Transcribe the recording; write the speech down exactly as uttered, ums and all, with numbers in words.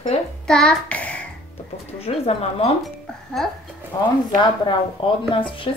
Tak. To powtórzysz za mamą? Aha. On zabrał od nas wszystkie.